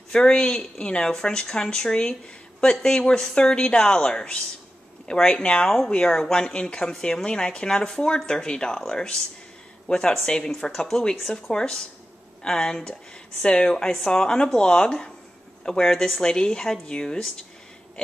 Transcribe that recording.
Very, you know, French country, but they were $30. Right now, we are a one-income family, and I cannot afford $30 without saving for a couple of weeks, of course. And so I saw on a blog where this lady had used